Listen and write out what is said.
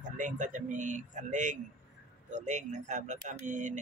คันเร่งก็จะมีคันเร่ง ตัวเร่งนะครับ แล้วก็มี